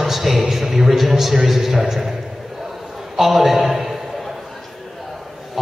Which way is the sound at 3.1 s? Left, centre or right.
Centre.